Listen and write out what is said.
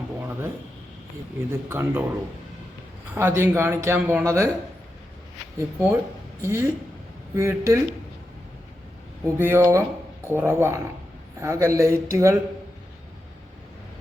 പോണത്. ഇത് കണ്ടോളൂ. ആദ്യം കാണിക്കാൻ പോണത്, ഇപ്പോൾ ഈ വീട്ടിൽ ഉപയോഗം കുറവാണ്. ആകെ ലൈറ്റുകൾ.